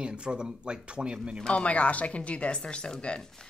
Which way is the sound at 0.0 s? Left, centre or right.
Right.